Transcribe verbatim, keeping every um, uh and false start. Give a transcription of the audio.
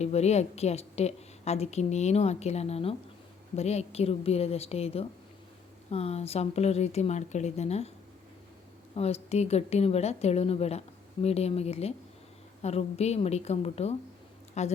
ಬರೀ ಅಕ್ಕಿ ಅಷ್ಟೇ, ಅದಕ್ಕಿನ್ನೇನೂ ಹಾಕಿಲ್ಲ ನಾನು. ಬರೀ ಅಕ್ಕಿ ರುಬ್ಬಿರೋದಷ್ಟೇ ಇದು. ಸಂಪಲು ರೀತಿ ಮಾಡ್ಕೊಳ್ಳಿದ್ದನ್ನು ಅತಿ ಗಟ್ಟಿನೂ ಬೇಡ, ತೆಳುನೂ ಬೇಡ, ಮೀಡಿಯಮ್ಮಿಗಿರಲಿ. ರುಬ್ಬಿ ಮಡಿಕೊಂಬಿಟ್ಟು. ಅದು.